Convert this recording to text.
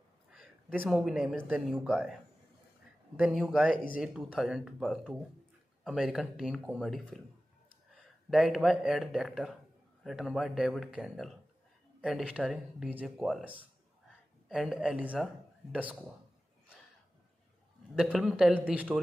This movie name is The New Guy. The New Guy is a 2002 American teen comedy film directed by Ed Decter, written by David Kendall, and starring DJ Qualls and Eliza Dushku. The film tells the story.